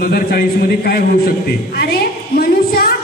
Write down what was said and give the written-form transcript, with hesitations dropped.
2040 मध्ये काय होऊ शकते? अरे मनुष्य.